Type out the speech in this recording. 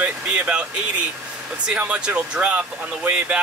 be about 80. Let's see how much it'll drop on the way back.